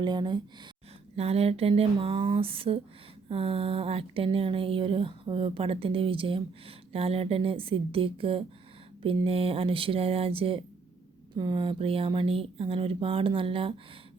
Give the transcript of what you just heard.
അടിപൊളിയാണ്. ലാലേട്ടന്റെ mass act തന്നെയാണ് ഈ ഒരു പടത്തിന്റെ വിജയം. ലാലേട്ടന് സിദ്ദിഖ്, പിന്നെ അനശ്വര രാജ്, പ്രിയാമണി, അങ്ങനെ ഒരുപാട് നല്ല.